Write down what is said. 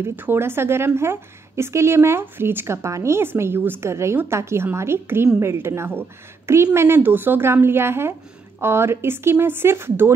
भी थोड़ा सा गर्म है, इसके लिए मैं फ्रिज का पानी इसमें यूज़ कर रही हूँ ताकि हमारी क्रीम मेल्ट ना हो। क्रीम मैंने 200 ग्राम लिया है और इसकी मैं सिर्फ 2